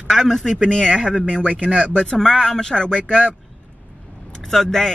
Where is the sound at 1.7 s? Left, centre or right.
Centre.